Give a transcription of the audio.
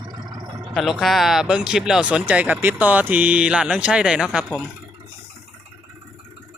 ถ้าลูกค้าเบิ่งคลิปแล้วสนใจก็ติดต่อที่ร้านเรื่องใช้ได้เนาะครับผม